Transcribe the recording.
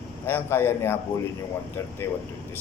Kayang-kaya niya habulin yung 130, 126.